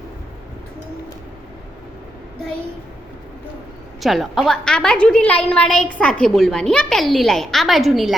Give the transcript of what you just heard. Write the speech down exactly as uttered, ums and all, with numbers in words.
થૂ ધઈ ધો. ચલો, હવે આ બાજુની લાઈનવાળા એક સાથે બોલવાની. આ પહેલી લાઈન, આ બાજુની લાઈન.